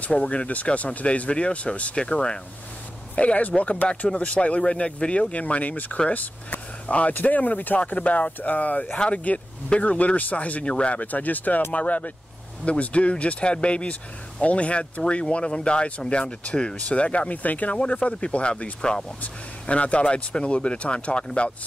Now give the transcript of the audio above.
That's what we're going to discuss on today's video, so stick around. Hey guys, welcome back to another Slightly Redneck video. Again, my name is Chris. Today I'm going to be talking about how to get bigger litter size in your rabbits. My rabbit that was due just had babies, only had three, one of them died, so I'm down to two. So that got me thinking, I wonder if other people have these problems. And I thought I'd spend a little bit of time talking about